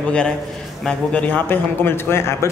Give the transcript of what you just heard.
वगैरह है, मैकबुक। और यहाँ पे हमको मिल चुके हैं एप्पल।